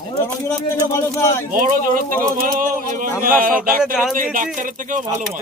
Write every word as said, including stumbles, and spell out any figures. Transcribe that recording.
বড় জোড়ার থেকেও ভালো এবং আমরা সকালে জাল ডাক্তারের থেকে- দিয়েছি। ডাক্তারের থেকেও ভালো মাছ।